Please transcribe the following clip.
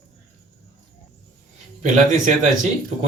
இப்போ எல்லாத்தையும் சேர்த்தாச்சு. இப்போ